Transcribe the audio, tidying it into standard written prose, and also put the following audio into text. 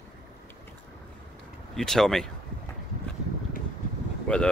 You tell me whether